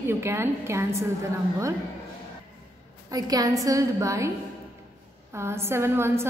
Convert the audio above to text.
You can cancel the number. I cancelled by 7 ones.